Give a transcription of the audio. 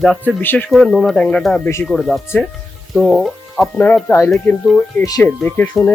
যাচ্ছে, বিশেষ করে নোনা ট্যাংরাটা বেশি করে যাচ্ছে। তো আপনারা চাইলে কিন্তু এসে দেখে শুনে।